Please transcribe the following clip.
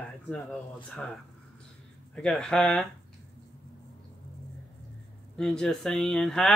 It's not oh, it's hi. I got hi. Ninja saying hi.